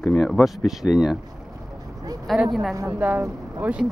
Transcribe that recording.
Ваше впечатление? Оригинально. Да, очень.